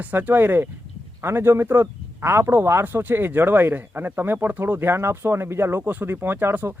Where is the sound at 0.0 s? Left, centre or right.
Right.